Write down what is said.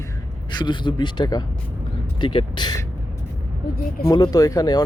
শুধু শুধু 20 টাকা টিকিট। মূলত এখানে।